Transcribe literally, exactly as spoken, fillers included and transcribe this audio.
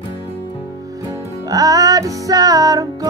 I decide I'm